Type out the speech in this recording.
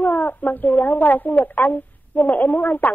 Mặc dù là hôm qua là sinh nhật anh, nhưng mà em muốn anh tặng.